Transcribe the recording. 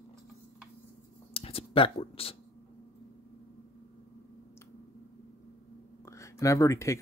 It's backwards. And I've already taken